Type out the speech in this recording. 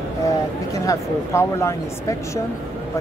We can have for power line inspection, but